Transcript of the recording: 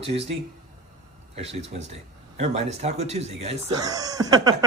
Tuesday. Actually, it's Wednesday. Never mind, it's Taco Tuesday, guys. Sorry.